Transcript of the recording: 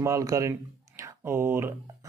استعمال کَرٕنۍ اور۔